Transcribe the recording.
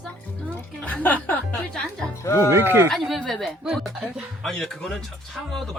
오케이. 앉아. 앉아. 너 왜 이렇게 아니 왜? 아니 그거는 차가도.